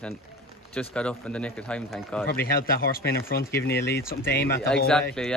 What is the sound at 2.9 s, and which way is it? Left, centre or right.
Speech, left.